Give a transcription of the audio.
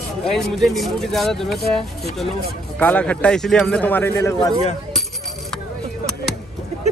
Guys मुझे नींबू की ज़्यादा ज़रूरत है तो चलो। काला खट्टा इसलिए हमने तुम्हारे लिए लगवा दिया।